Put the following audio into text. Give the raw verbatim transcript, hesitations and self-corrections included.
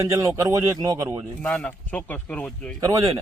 એન્જલનો કરવો જોઈએ કે ન કરવો જોઈએ? ના ના, ચોક્કસ કરવો જ જોઈએ. કરવો જોઈએ ને?